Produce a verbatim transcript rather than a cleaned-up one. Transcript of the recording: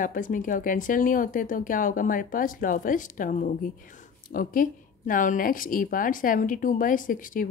आपस में क्या कैंसिल नहीं होते, तो क्या होगा हमारे पास? लोवेस्ट टर्म होगी। Okay, now next E part, seventy two by sixty.